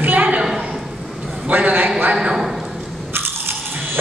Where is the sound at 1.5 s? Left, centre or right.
Right.